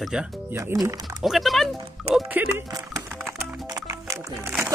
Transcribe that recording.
Saja yang ini. Oke teman, oke deh. Oke, kita